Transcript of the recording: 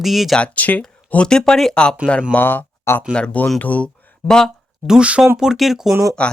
দিয়ে যাচ্ছে। হতে পারে আপনার মা, আপনার বন্ধু বা দূরসম্পর্কের কোনো।